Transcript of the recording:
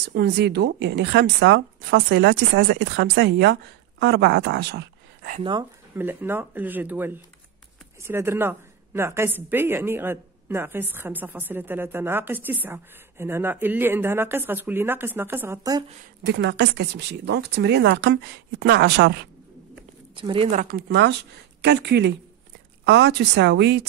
ونزيدو يعني 5.9 زائد 5 هي 14. حنا ملأنا الجدول، حيت إلا درنا ناقص B يعني ناقص 5.3 ناقص 9، هنا اللي عندها ناقص غتولي ناقص ناقص غطير ديك ناقص كتمشي. Donc التمرين رقم 12، تمرين رقم 12، calculer A تساوي.